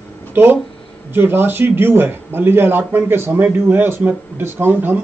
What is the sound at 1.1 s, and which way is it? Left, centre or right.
A man's voice, right.